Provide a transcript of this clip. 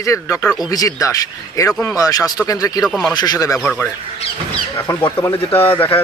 এই যে ডক্টর অভিজিৎ দাস এরকম স্বাস্থ্যকেন্দ্রে কীরকম মানুষের সাথে ব্যবহার করে? এখন বর্তমানে যেটা দেখা।